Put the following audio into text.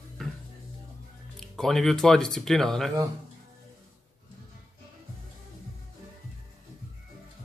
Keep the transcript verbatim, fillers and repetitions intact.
Konj je bil tvoja disciplina, a ne? Ja.